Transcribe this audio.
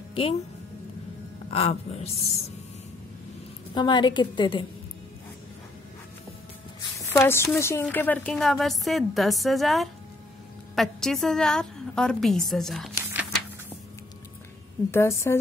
Working hours हमारे कितने थे? फर्स्ट मशीन के वर्किंग आवर्स से 10,000, 25,000 और 20,000। 10,000।